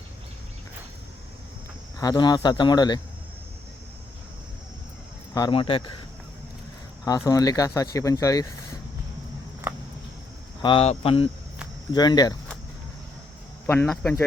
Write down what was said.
हा 2007चा मॉडेल आहे, फार्मट्रॅक. हा सोनालिका 745. हा पण जॉन डिअर 5045.